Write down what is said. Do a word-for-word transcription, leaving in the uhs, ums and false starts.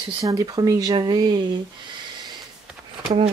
C'est un des premiers que j'avais et comment